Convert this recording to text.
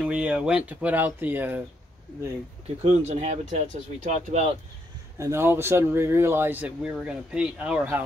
We went to put out the cocoons and habitats as we talked about, and then all of a sudden we realized that we were going to paint our house.